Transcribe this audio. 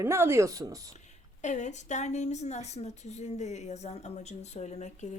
Alıyorsunuz. Evet, derneğimizin aslında tüzüğünde yazan amacını söylemek gerekirse.